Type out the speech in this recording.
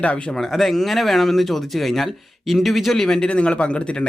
ആവശ്യമാണ്. അതെങ്ങനെ വേണമെന്ന് ചോദിച്ചു കഴിഞ്ഞാൽ, ഇൻഡിവിജ്വൽ ഇവൻറ്റിന് നിങ്ങൾ പങ്കെടുത്തിട്ടുണ്ടെങ്കിൽ.